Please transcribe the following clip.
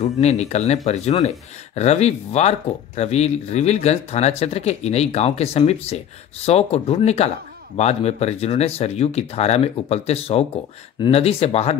ढूंढने निकलने परिजनों ने रविवार को रिविलगंज थाना क्षेत्र के इनई गांव के समीप से शव को ढूंढ निकाला। बाद में परिजनों ने सरयू की धारा में उबलते शव को नदी से बाहर।